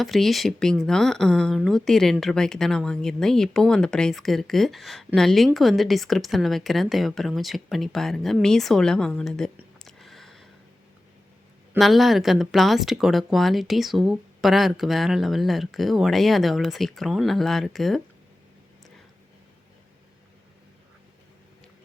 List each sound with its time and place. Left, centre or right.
0.0 s speech: centre
11.7 s speech: centre